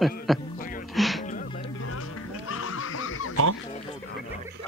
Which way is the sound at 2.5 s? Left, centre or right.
Left.